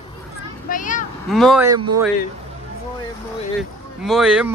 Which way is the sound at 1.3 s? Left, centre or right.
Centre.